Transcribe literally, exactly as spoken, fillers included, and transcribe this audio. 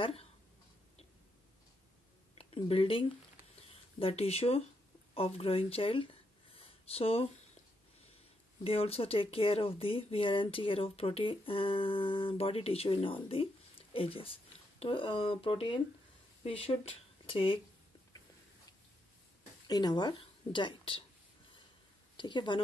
Building the tissue of growing child. So they also take care of the wear and tear of protein uh, body tissue in all the ages. So uh, protein we should take in our diet. ठीक है, one.